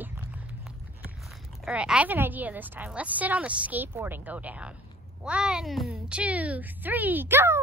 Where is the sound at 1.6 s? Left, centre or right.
Centre.